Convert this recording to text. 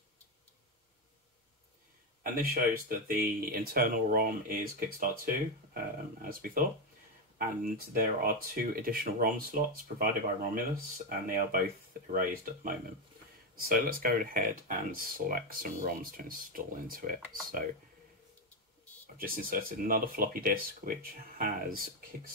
And this shows that the internal ROM is Kickstart 2, as we thought. And there are two additional ROM slots provided by Romulus, and they are both erased at the moment. So let's go ahead and select some ROMs to install into it. So I've just inserted another floppy disk which has